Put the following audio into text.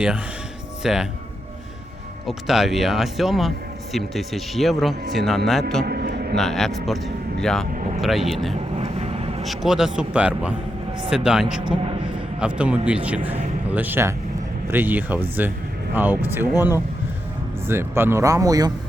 Це Octavia A7, 7 тисяч євро, ціна нето на експорт для України. Шкода Суперба в седанчику. Автомобільчик лише приїхав з аукціону з панорамою.